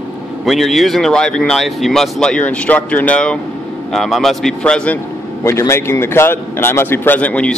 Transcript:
When you're using the riving knife, you must let your instructor know. I must be present when you're making the cut, and I must be present when you